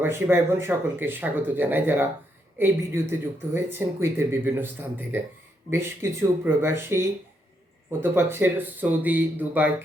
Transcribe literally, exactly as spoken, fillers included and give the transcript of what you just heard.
প্রবাসী ভাই বোন সকলকে স্বাগত জানাই যারা এই ভিডিওতে যুক্ত হয়েছেন কুয়েতের বিভিন্ন স্থান থেকে। বেশ কিছু প্রবাসী মধ্যপ্রাচ্যের সৌদি, দুবাই।